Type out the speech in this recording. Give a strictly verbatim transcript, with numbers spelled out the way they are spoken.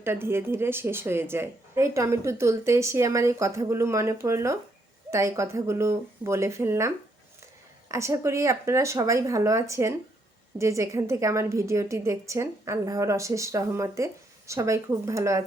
ধীরে ধীরে শেষ হয়ে যায়। এই টমেটো তুলতে এসে আমার এই কথাগুলো মনে পড়লো, তাই কথাগুলো বলে ফেললাম। আশা করি আপনারা সবাই ভালো আছেন, যে যেখান থেকে আমার ভিডিওটি দেখছেন আল্লাহর অশেষ রহমতে সবাই খুব ভালো আছেন।